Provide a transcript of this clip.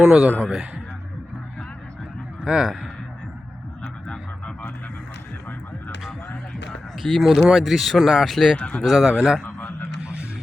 ওজন হবে। হ্যাঁ, কি মধুময় দৃশ্য, না আসলে বোঝা যাবে না।